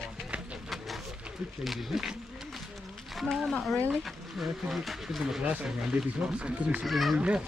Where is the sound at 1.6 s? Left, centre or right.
Centre.